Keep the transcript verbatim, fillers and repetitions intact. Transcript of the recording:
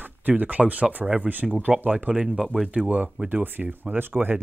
Do the close-up for every single drop that I put in, but we'll do a, we'll do a few. Well, let's go ahead.